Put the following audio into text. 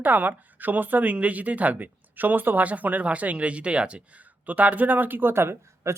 আমার সমস্ত সব ইংরেজিতেই থাকবে, সমস্ত ভাষা ফোনের ভাষা ইংরেজিতেই আছে। তো তার জন্য আমার কী করতে হবে?